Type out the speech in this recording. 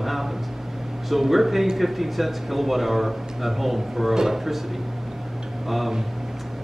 Happens. So we're paying 15 cents a kilowatt hour at home for our electricity.